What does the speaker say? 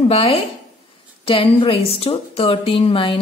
By 10 raised to 13.